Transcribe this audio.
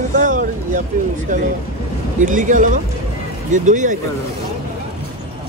मिलता है और या फिर उसके अलावा इडली के अलावा ये दो ही आइटम।